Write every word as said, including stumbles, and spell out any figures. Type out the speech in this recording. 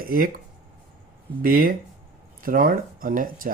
એક, બે, ત્રણ અને ચાર.